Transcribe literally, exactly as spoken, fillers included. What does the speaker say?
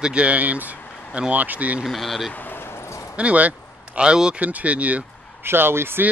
The games and watch the inhumanity. Anyway, I will continue. Shall we see?